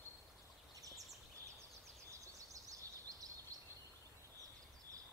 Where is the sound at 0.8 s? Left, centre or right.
Right.